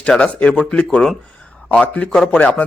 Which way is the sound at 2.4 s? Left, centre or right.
Left.